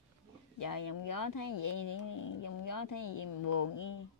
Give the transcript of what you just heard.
Giờ dòng gió thấy vậy thì dòng gió thấy vậy mình buồn.